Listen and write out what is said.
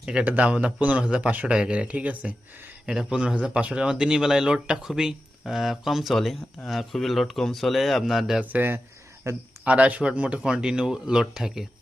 এটার দাম আপনার 15,500 টাকা করে, ঠিক আছে। এটা 15,500 টাকা। আমার দিনের বেলায় লোডটা খুবই কম চলে, খুবই লোড কম চলে। আপনার দেখা যাচ্ছে 250 ওয়াট মতো কন্টিনিউ লোড থাকে।